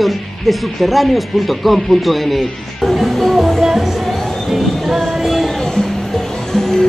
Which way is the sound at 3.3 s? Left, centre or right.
Centre.